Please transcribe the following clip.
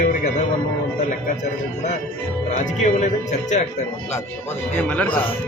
ಅವರಿಗೆ ಅದಾವ ಅನ್ನುವಂಥ ಲೆಕ್ಕಾಚಾರಗಳು ಕೂಡ ರಾಜಕೀಯ ವಲಯದಲ್ಲಿ ಚರ್ಚೆ ಆಗ್ತಾ ಇರುವಂಥ. ಇಲ್ಲ, ಕೂಡ.